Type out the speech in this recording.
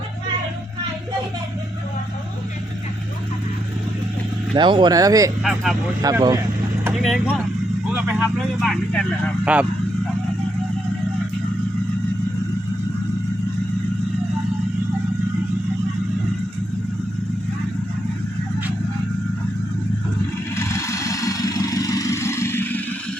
แล้วผมโอนให้แล้วพี่ ครับครับ ครับผม ยังไงก็ผมก็ไปหับรถที่บ้านเหมือนกันแหละครับ ครับ